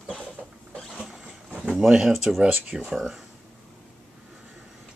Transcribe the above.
We might have to rescue her.